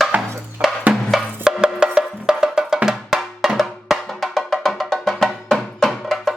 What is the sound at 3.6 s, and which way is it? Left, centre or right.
Music, centre.